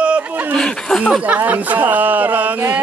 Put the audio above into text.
사랑.